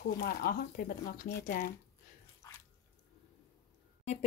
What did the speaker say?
គូមកអស់ប្រិយមិត្តទាំងអស់គ្នាចា។